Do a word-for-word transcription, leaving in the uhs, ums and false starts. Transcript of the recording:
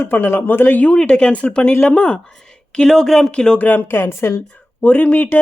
பண்ணலாம். முதல்ல யூனிட்டை கேன்சல் பண்ணிடலாமா? Kilogram kilogram cancel. ஒரு மீட்டர்.